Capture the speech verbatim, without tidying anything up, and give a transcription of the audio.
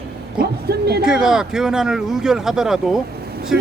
국, 국회가 개헌안을 의결하더라도.